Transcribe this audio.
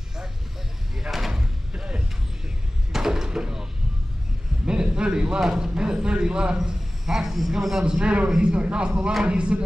Yeah. Minute 30 left. Minute 30 left. Paxton's coming down the straightaway. He's going to cross the line. He's sitting.